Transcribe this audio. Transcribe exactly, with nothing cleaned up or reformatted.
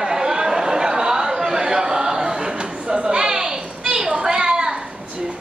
干嘛？你在干嘛？哎，弟，我回来了。